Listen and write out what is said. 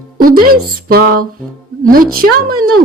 Удень спав, ночами.